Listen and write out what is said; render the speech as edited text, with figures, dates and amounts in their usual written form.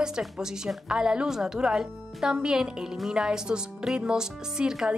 Nuestra exposición a la luz natural también elimina estos ritmos circadianos.